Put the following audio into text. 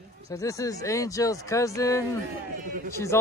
So this is Angel's cousin. She's